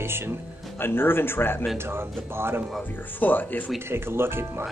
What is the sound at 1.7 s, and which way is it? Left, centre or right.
Speech, right.